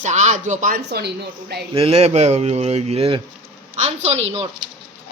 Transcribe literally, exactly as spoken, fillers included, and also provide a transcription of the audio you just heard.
આ જો પાંચસો ની નોટ ઉડાડી. લે લે ભાઈ, હવે લે લે. પાંચસો ની નોટ.